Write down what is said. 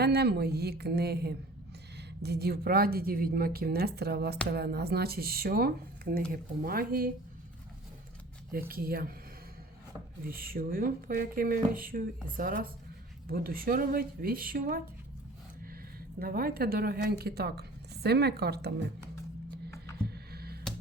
Мене мої книги. Дідів, прадідів, відьмаків Нестора, Властелена. А значить, що? Книги по магії, які я віщую, по яким я віщую. І зараз буду що робити? Віщувати. Давайте, дорогенькі, так, з цими картами.